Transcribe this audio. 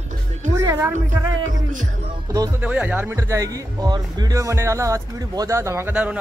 पूरी 1000 मीटर है एक रिंग। तो दोस्तों देखो ये 1000 मीटर जाएगी और वीडियो में बने रहना, आज की वीडियो बहुत ज़्यादा धमाकेदार होने।